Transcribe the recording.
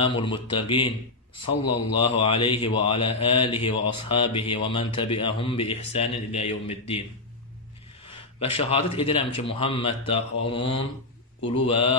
Muttaqin. Sallallahu aleyhi və alə alihi və ashabihi və mən təbiəhum bi ihsanin ilə yevmiddin. Və şəhadət edirəm ki, Muhammed də onun qulu və